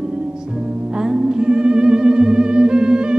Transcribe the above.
And you.